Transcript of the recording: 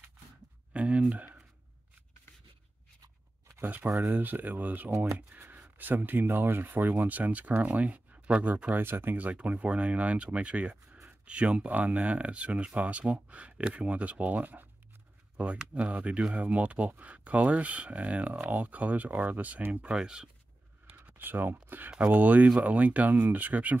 And best part is it was only $17.41 currently. Regular price I think is like $24.99, so make sure you jump on that as soon as possible if you want this wallet. But they do have multiple colors, and all colors are the same price. So I will leave a link down in the description.